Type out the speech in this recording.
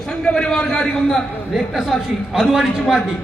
സംഘപരിവാർകാരി കൊന്ന രക്തസാക്ഷി, അതും അടിച്ചു മാറ്റി.